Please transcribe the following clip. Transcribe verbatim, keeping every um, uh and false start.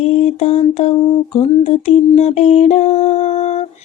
ವೇದಾಂತವು ಕೊಂದು ತಿನ್ನಬೇಡ.